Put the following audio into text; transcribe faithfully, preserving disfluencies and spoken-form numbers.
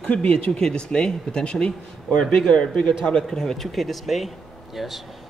Could be a two K display potentially, or a bigger, bigger tablet could have a two K display. Yes.